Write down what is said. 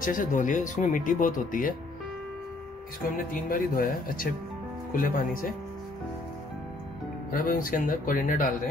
अच्छे से धो लिया, इसमें मिट्टी बहुत होती है। इसको हमने 3 बार ही धोया है अच्छे खुले पानी से। और अब हम इसके अंदर कोरिएंडर डाल रहे हैं।